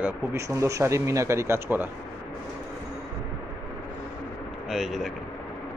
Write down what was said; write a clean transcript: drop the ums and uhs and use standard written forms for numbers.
খুবই সুন্দর শাড়ি, মিনাকারি কাজ করা। এই যে দেখেন।